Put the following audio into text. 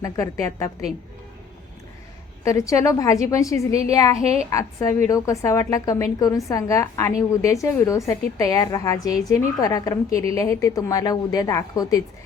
करते आता ते. तर चलो, भाजी पण शिजलेली आहे. आजचा व्हिडिओ कसा वाटला कमेंट करून सांगा आणि उद्याच्या व्हिडिओसाठी तयार राहा. जे जे मी पराक्रम केलेले आहे ते तुम्हाला उद्या दाखवतेच.